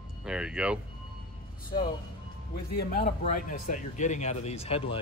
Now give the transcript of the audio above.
There you go. So with the amount of brightness that you're getting out of these headlights,